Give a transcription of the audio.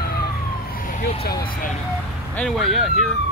He'll tell us later. Anyway, yeah, here.